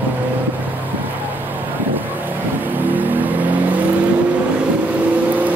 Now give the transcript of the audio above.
(no speech)